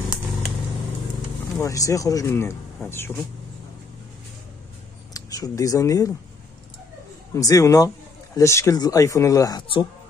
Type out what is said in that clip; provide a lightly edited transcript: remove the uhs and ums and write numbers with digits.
واحد يخرج من هنا. ها شوفوا، شوف ال design ديالو مزيونه على الشكل ديال الايفون اللي لاحظتو.